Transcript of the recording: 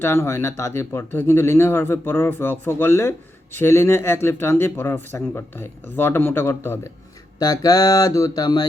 টান হয় না, তাদের পড়তে হয়, কিন্তু লিনের হরফে পরের হরফে অক্ফ করলে সে লিনে এক লিফ টান দিয়ে পরের হরফে সাকিন করতে হয়, জটা মোটা করতে হবে। তাকাদু।